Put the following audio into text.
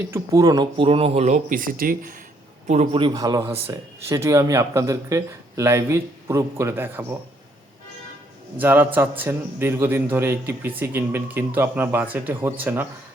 একটু পুরনো পুরনো হলেও পিসিটি পুরোপুরি ভালো আছে, সেটিও আমি আপনাদেরকে লাইভই প্রুভ করে দেখাবো। যারা চাচ্ছেন দীর্ঘদিন ধরে একটি পিসি কিনবেন কিন্তু আপনার বাজেটে হচ্ছে না,